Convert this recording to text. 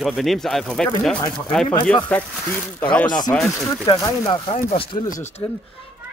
Wir nehmen sie einfach weg. Ja, wir nehmen einfach hier, zack, schieben, der Reihe nach rein. Ein Stück der Reihe nach rein, was drin ist, ist drin.